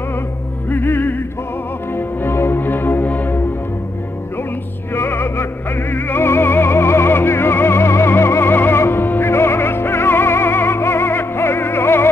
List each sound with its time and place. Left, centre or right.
0.7 s music: left
4.9 s music: left